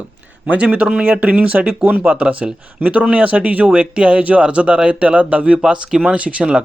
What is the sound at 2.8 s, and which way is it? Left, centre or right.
Speech, right.